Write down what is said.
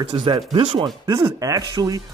Is that this one, this is actually